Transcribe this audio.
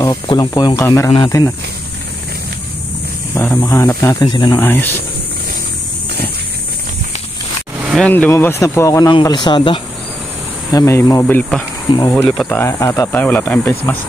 Off ko lang po yung camera natin at para makahanap natin sila ng ayos. Ayan, lumabas na po ako ng kalsada. Ayan, may mobile pa. Mahuhuli pa tayo, ata tayo. Wala tayong face mask.